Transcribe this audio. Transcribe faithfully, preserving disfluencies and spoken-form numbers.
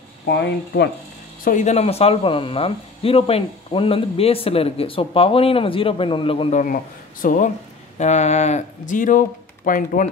Point one. So இதை நம்ம solve பண்ணணும்னா zero point one வந்து பேஸில் இருக்குது. ஸோ பவரையும் நம்ம ஜீரோ பாயிண்ட் ஒனில் கொண்டு வரணும். So zero point one.